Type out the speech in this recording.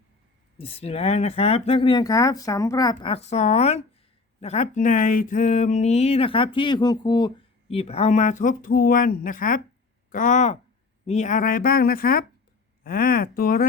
บิสมิลลาห์นะครับ นักเรียนครับสำหรับอักษร นะครับในเทอมนี้นะครับที่คุณครูหยิบเอามาทบทวนนะครับ ก็ มีอะไรบ้างนะครับ ตัว